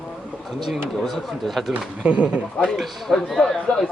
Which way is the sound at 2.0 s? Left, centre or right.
Right.